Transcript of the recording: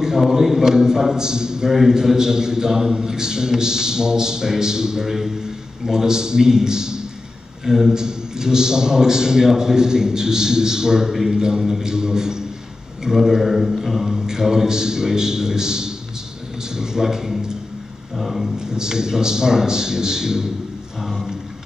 Chaotic, but in fact it's very intelligently done in an extremely small space with very modest means. And it was somehow extremely uplifting to see this work being done in the middle of a rather chaotic situation that is sort of lacking, let's say, transparency, as you